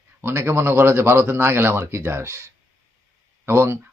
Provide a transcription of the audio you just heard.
অনেকে মনে করে যে ভারতে না গেলে আমার কি যায় আসে, এবং